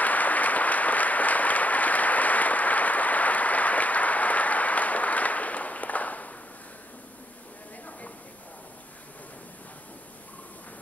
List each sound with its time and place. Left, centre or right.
0.0 s applause: left